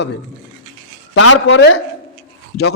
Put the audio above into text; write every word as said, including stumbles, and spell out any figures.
হবে। তারপরে যখন।